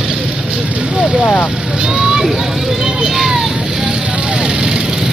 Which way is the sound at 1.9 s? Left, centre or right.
Centre.